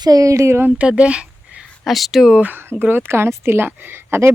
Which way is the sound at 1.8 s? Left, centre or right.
Centre.